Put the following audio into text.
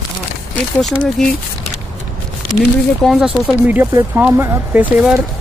एक क्वेश्चन है कि निम्नलिखित में कौन सा social media platform पेशेवर